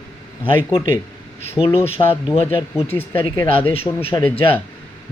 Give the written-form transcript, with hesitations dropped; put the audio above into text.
হাইকোর্টের 16/7/2025 তারিখের আদেশ অনুসারে, যা।